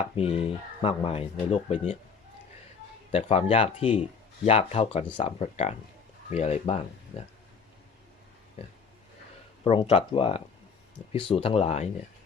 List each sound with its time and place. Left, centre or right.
0.0 s speech: left
3.1 s speech: left
8.6 s speech: left